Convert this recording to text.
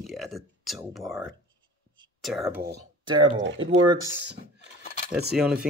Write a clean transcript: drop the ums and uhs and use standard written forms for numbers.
Yeah, the towbar. Terrible, terrible. It works. That's the only thing.